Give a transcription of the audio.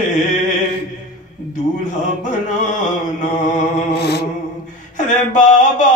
दूल्हा बनाना। अरे बाबा।